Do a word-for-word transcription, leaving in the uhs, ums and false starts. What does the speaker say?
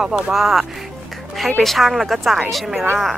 เขาบอกว่า ให้ไปชั่งแล้วก็จ่ายใช่ไหมล่ะ